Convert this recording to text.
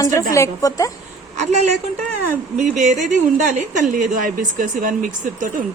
లేకపోతే? అట్లా లేకుంటే మీ వేరేది ఉండాలి, కానీ లేదు, హైబిస్కస్ ఇవన్నీ మిక్స్డ్ తోటి.